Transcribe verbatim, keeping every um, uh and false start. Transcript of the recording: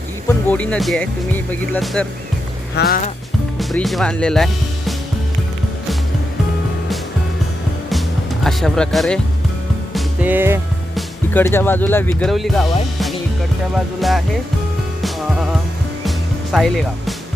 ही पण गोडी नदी आहे. तुम्ही बघितलं तर हा ब्रिज बांधलेला आहे अशा प्रकारे. इथे इकडच्या बाजूला विघ्रवली गाव आहे आणि इकडच्या बाजूला आहे अं, सायले गाव.